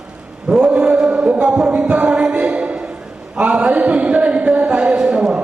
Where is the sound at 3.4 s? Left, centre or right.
Right.